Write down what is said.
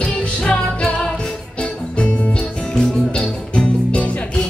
I szlakach.